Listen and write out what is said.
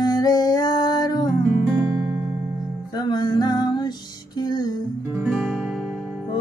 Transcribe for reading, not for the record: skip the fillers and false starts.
मेरे यारों, संभलना मुश्किल।